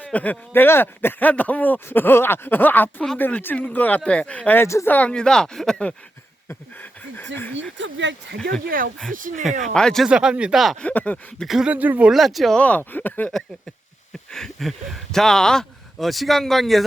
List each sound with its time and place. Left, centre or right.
0.0 s a man's voice: left
4.6 s speech: left
4.9 s a man's voice: left
5.1 s speech: centre
7.2 s a man's voice: left
8.4 s speech: centre
10.1 s speech: centre
10.8 s a man's voice: centre
11.4 s speech: centre
11.7 s speech: right
12.1 s speech: centre
12.5 s a man's voice: left
14.3 s speech: centre